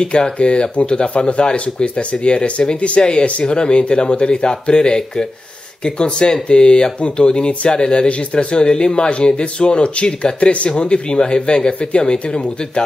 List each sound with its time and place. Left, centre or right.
0.0 s speech: left
3.0 s speech: left